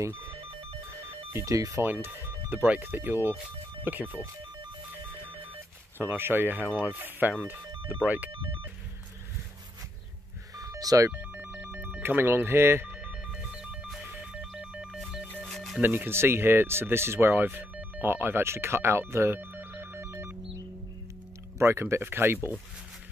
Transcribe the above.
You do find the break that you're looking for. And I'll show you how I've found the break. So coming along here, and then you can see here, so this is where I've actually cut out the broken bit of cable.